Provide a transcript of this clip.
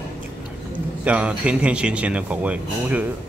甜甜咸咸的口味，我觉得。